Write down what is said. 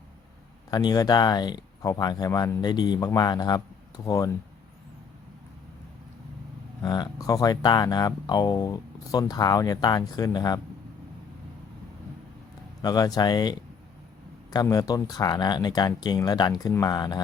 ท่านี้ก็ได้เผาผลาญไขมันได้ดีมากๆนะครับ ทุกคน ฮะค่อยๆต้านนะครับ เอาส้นเท้าเนี่ยต้านขึ้นนะครับ แล้วก็ใช้ กล้ามเนื้อต้นขานะในการเกร็งและดันขึ้นมานะฮะ